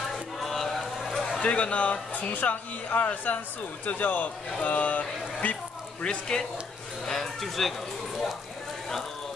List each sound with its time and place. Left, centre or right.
0.4 s a sound: centre
1.4 s speech: left
6.0 s speech: centre
7.1 s speech: centre